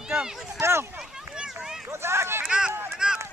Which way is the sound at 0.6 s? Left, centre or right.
Right.